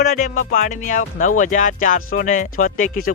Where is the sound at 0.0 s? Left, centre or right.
Left.